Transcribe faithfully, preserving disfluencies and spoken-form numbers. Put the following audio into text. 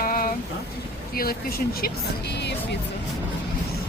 Їли fish and chips і піцу.